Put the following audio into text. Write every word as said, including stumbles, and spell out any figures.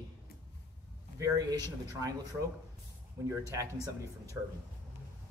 Variation of the triangle choke when you're attacking somebody from turban.